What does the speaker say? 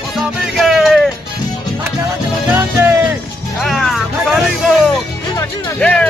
Mozambique. ¡Más adelante, más adelante! ¡Ah, gusanito!